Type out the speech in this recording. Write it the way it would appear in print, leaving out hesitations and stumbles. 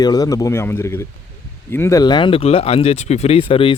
தான் இந்த பூமி அமைஞ்சிருக்குது. இந்த லேண்டுக்குள்ளே 5 HP free service.